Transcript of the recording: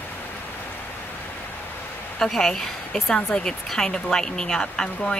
Okay, it sounds like it's kind of lightening up. I'm going